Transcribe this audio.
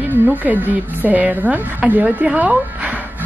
Nuk e di pse erdhën. A lejohet t'i ha?